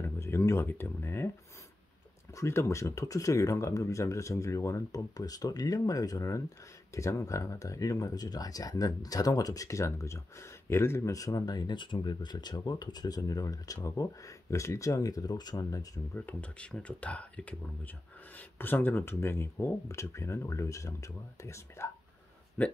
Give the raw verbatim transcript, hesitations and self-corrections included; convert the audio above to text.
거죠. 역류하기 때문에. 일 단 보시면 토출적 유량과 압력을 유지하면서 정지를 요구하는 펌프에서도 인력만에 의존하는 개장은 가능하다. 인력만 의존하지 않는, 자동화 좀 시키자는 거죠. 예를 들면 순환 라인에 조정 밸브를 설치하고 토출의 전유량을 설정하고 이것이 일정하게 되도록 순환 라인 조정밸브를 동작시키면 좋다. 이렇게 보는 거죠. 부상자는 두 명이고 물적 피해는 원료 저장조가 되겠습니다. 네.